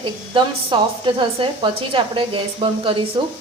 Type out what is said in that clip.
એકદમ સોફ્ટ થશે પછી જ આપણે ગેસ બંધ કરીશું.